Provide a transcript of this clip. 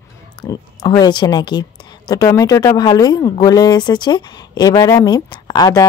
হয়েছে নাকি। তো টমেটোটা ভালোই গলে এসেছে। এবার আমি আদা।